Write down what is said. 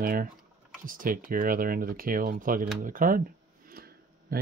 There, just take your other end of the cable and plug it into the card.